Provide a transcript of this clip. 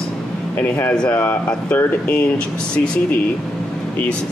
And it has a 1/3 inch CCD. It's